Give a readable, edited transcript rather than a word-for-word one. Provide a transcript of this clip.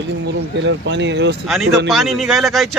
मुरुम केल्यावर पाणी व्यवस्थित आणि इथं पाणी निघायला काही.